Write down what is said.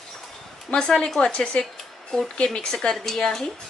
मसाले को अच्छे से कूट के मिक्स कर दिया है।